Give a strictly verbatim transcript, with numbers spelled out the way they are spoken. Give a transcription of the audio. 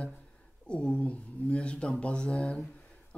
U, měli jsme tam bazén.